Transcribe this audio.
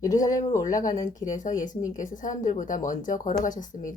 예루살렘으로 올라가는 길에서 예수님께서 사람들보다 먼저 걸어가셨습니다.